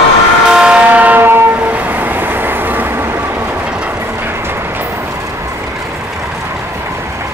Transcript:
(no speech)